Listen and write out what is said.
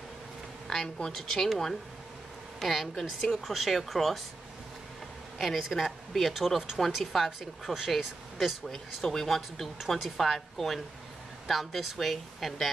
I'm going to chain 1, and I'm going to single crochet across, and it's going to be a total of 25 single crochets this way. So we want to do 25 going down this way and then.